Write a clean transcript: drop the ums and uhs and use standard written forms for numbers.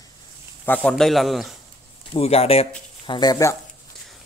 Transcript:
Và còn đây là đùi gà đẹp, hàng đẹp đấy ạ.